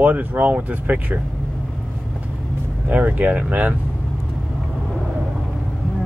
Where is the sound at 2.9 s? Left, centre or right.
Right.